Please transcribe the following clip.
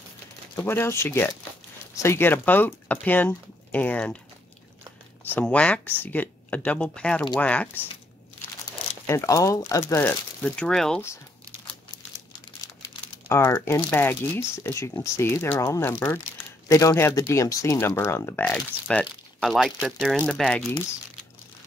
And what else you get? So you get a boat, a pen, and some wax. You get a double pad of wax. And all of the drills are in baggies. As you can see, they're all numbered. They don't have the DMC number on the bags, but I like that they're in the baggies.